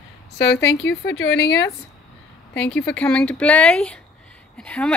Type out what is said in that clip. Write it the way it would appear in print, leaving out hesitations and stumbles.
So thank you for joining us. Thank you for coming to play. And how much